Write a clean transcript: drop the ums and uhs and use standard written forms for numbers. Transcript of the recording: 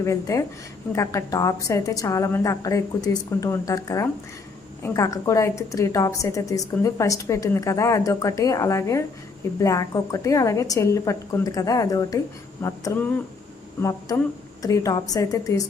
వెళ్తే ఇంకా అక్కడ టాప్స్ అయితే చాలామంది అక్కడే ఎక్కువ తీసుకుంటూ ఉంటారు కదా. ఇంకా అక్క కూడా అయితే 3 టాప్స్ అయితే తీసుకుంది. ఫస్ట్ పెట్టింది కదా అదొకటి, అలాగే ఈ బ్లాక్ ఒకటి, అలాగే చెల్లి పట్టుకుంది కదా అదొకటి. మొత్తం 3 టాప్స్ అయితే తీసుకుంది.